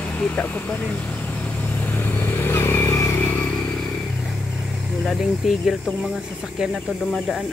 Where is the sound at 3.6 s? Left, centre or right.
Centre.